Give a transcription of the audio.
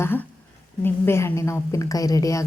ನಿಂಬೆಹಣ್ಣಿನ ಉಪ್ಪಿನಕಾಯಿ ರೆಡಿ.